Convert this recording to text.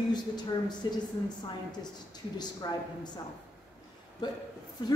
Used the term citizen scientist to describe himself. But through